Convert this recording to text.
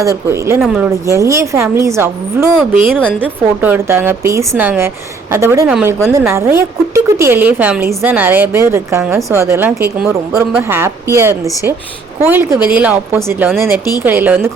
கோயிலில் நம்மளோட எல்ஏ ஃபேமிலிஸ் அவ்வளோ பேர் வந்து ஃபோட்டோ எடுத்தாங்க, பேசினாங்க. அதை விட நம்மளுக்கு வந்து நிறைய குட்டி குட்டி எல்ஏ ஃபேமிலிஸ் தான் நிறைய பேர் இருக்காங்க. ஸோ அதெல்லாம் கேட்கும்போது ரொம்ப ரொம்ப ஹாப்பியாக இருந்துச்சு. கோயிலுக்கு வெளியில் ஆப்போசிட்டில் வந்து இந்த டீ கடையில் வந்து.